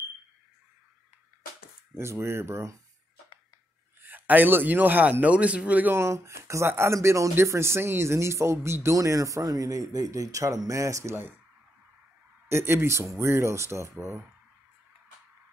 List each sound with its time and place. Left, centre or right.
2.0 s speech: right
4.0 s a man's voice: right
5.9 s speech: right
12.4 s speech: right